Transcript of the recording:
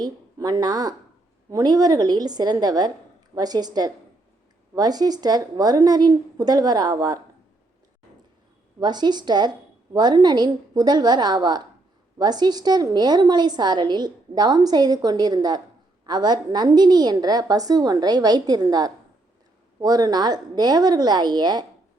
மன்னா, முனிவர்களில் சிறந்தவர் வசிஷ்டர். வசிஷ்டர் வருணரின் புதல்வர் ஆவார். வசிஷ்டர் வருணனின் புதல்வர் ஆவார். வசிஷ்டர் மேருமலை சாரலில் தவம் செய்து கொண்டிருந்தார். அவர் நந்தினி என்ற பசு ஒன்றை வைத்திருந்தார். ஒரு நாள் தேவர்களாகிய.